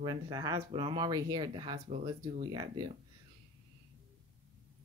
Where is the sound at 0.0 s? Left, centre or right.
Centre.